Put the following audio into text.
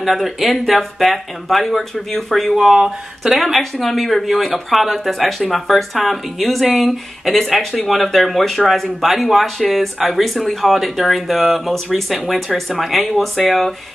Another in-depth Bath and Body Works review for you all. Today I'm actually going to be reviewing a product that's actually my first time using, and it's actually one of their moisturizing body washes. I recently hauled it during the most recent winter semi-annual sale.